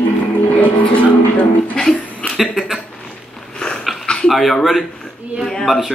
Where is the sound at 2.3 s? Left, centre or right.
Centre.